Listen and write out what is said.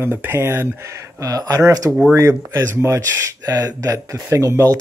In the pan. I don't have to worry as much that the thing will melt.